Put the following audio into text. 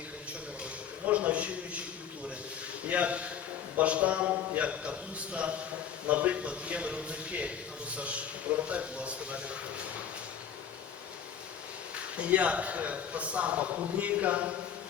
Нічого не вирощувати. Можна ущільнюючі культури, як баштан, як капуста, наприклад, є виробники. А ну, Саш, промотай, будь ласка, далі. Як та сама клубніка.